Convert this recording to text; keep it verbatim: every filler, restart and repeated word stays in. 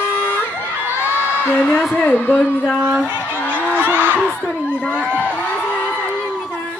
네, 안녕하세요. 엠버입니다. 안녕하세요. 크리스탈입니다. 안녕하세요. 살리입니다.